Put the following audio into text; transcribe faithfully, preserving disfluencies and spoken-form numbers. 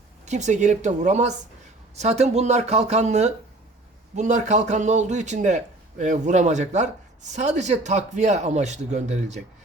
Kimse gelip de vuramaz. Zaten bunlar kalkanlı. Bunlar kalkanlı olduğu için de e, vuramayacaklar. Sadece takviye amaçlı gönderilecek.